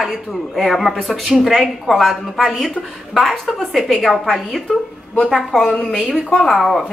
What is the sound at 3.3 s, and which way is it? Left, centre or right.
Speech, centre.